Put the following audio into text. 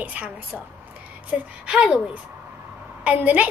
It's Hannah, so it says, "Hi Louise." And the next